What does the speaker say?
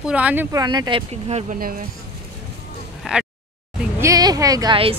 पुराने पुराने टाइप के घर बने हुए हैं। ये है गाइस।